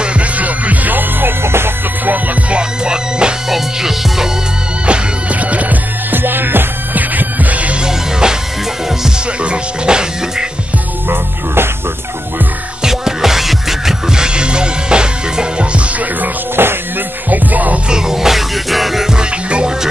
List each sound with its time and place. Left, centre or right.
0.0 s music: right
0.4 s music: right
1.4 s music: right
2.5 s music: right
3.4 s music: centre
4.8 s music: right
6.1 s music: right
7.8 s music: centre
9.4 s music: right
11.1 s music: right
12.8 s music: centre
16.6 s music: right
17.3 s music: right
17.8 s music: centre